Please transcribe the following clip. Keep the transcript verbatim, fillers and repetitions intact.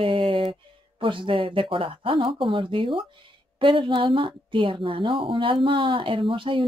De, pues de, de coraza, ¿no? Como os digo, pero es un alma tierna, ¿no? Un alma hermosa y un